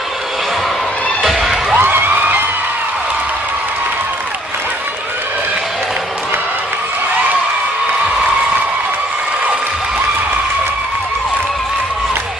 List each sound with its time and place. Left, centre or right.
1.2 s music: centre
1.8 s music: right